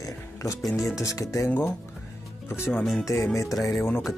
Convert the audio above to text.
Los pendientes que tengo. Próximamente me traeré uno que